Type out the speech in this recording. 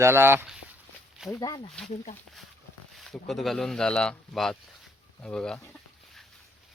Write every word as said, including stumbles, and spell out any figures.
झाला. होय, झाला अजून का? सुकत घालून झाला भात. हे बघा.